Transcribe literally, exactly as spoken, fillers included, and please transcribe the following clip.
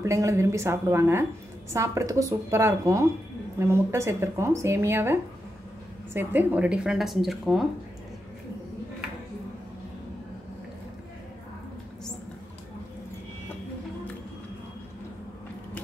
பிள்ளைங்களும் விரும்பி சாப்பிடுவாங்க. சாப்பிட்றதுக்கும் சூப்பராக இருக்கும். நம்ம முட்டை சேர்த்துருக்கோம், சேமியாவை சேர்த்து ஒரு டிஃப்ரெண்ட்டாக செஞ்சுருக்கோம்.